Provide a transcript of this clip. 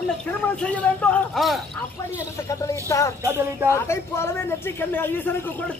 திருமணம் செய்ய வேண்டும் அப்படி என்று கட்டளையிட்டார். அதை போலவே நெற்றிக்கண்ணை ஈசனுக்கு கொடுத்து.